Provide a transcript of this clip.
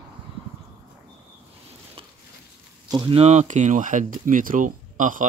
وهنا كاين واحد مترو آخر.